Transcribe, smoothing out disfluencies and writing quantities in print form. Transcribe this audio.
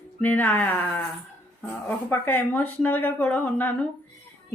నేను ఒక పక్క ఎమోషనల్గా కూడా ఉన్నాను.